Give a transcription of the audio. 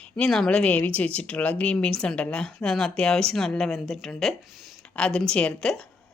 ഇനി നമ്മൾ വേവിച്ച് വെച്ചിട്ടുള്ള ഗ്രീൻ ബീൻസ് ഉണ്ടല്ലോ, അത് അത്യാവശ്യം നല്ല വെന്തിട്ടുണ്ട്. അതും ചേർത്ത്.